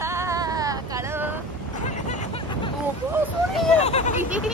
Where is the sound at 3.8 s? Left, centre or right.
Centre.